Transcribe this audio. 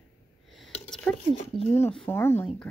It's pretty uniformly